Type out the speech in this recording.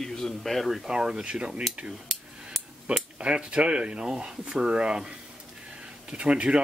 Using battery power that you don't need to. But I have to tell you, you know, for the $22.